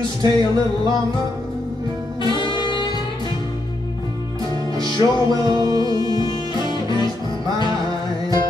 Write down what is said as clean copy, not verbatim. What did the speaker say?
Stay a little longer, I sure will lose my mind.